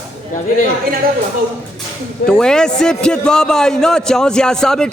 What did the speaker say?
ရသေးတယ် အိမ်နာတော့မဟုတ် တွဲစစ်ဖြစ်သွားပါပြီနော်။ကျောင်းဆရာစာပစ်။